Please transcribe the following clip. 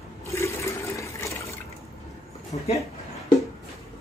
Okay.